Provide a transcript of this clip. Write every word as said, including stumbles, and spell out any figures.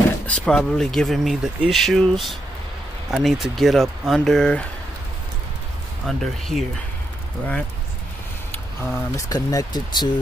It's probably giving me the issues. I need to get up under, under here, right? Um, it's connected to.